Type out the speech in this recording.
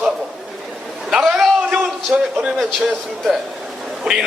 하고 나라가 어려움에 처했을 때 우리는.